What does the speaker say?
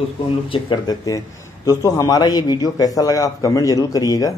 उसको हम लोग चेक कर देते हैं। दोस्तों हमारा ये वीडियो कैसा लगा आप कमेंट जरूर करिएगा।